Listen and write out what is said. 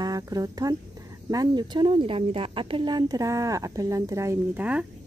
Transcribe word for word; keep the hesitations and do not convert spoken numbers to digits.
크로톤 만 육천 원이랍니다. 아펠란드라, 아펠란드라입니다.